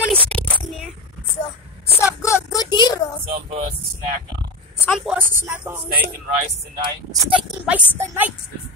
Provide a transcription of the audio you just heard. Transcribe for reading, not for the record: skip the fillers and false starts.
20 steaks in there. So good deal though. Some for us to snack on. Some for us to snack on. Steak and rice tonight. Steak and rice tonight.